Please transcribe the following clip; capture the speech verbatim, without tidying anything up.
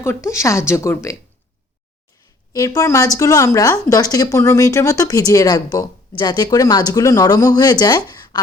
করতে সাহায্য করবে। এরপর মাছগুলো আমরা দশ থেকে পনেরো মিনিটের মতো ভিজিয়ে রাখবো, যাতে করে মাছগুলো নরমও হয়ে যায়।